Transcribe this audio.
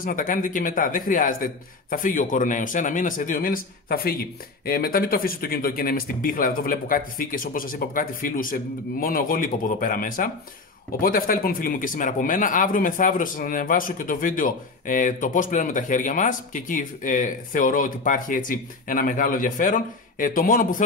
Να τα κάνετε και μετά. Δεν χρειάζεται. Θα φύγει ο κοροναίος. Σε ένα μήνα, σε 2 μήνες θα φύγει. Μετά μην το αφήσω το κινητό και να είμαι στην πίχλα, εδώ βλέπω κάτι θήκες, όπως σας είπα, από κάτι φίλους. Μόνο εγώ λείπω από εδώ πέρα μέσα. Οπότε αυτά λοιπόν, φίλοι μου, και σήμερα από μένα. Αύριο μεθαύριο σας ανεβάσω και το βίντεο το πώς πλένουμε τα χέρια μας. Και εκεί θεωρώ ότι υπάρχει έτσι ένα μεγάλο ενδιαφέρον. Το μόνο που θέλω